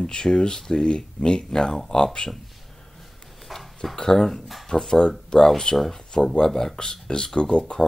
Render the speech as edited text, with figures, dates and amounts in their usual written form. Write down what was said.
Choose the MeetNow option. The current preferred browser for WebEx is Google Chrome.